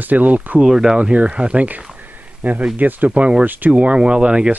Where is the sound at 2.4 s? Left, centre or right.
Right.